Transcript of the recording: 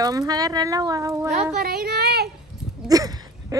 Vamos a agarrar la guagua. No, por ahí no es.